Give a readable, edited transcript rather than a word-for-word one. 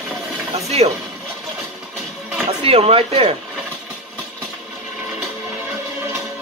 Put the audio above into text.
I see him. I see him right there.